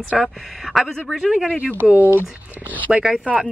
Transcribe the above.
I was originally gonna do gold. Like I thought